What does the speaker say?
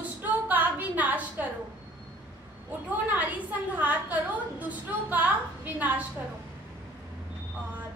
दुष्टों का विनाश करो। उठो नारी संहार करो, दुष्टों का विनाश करो। और।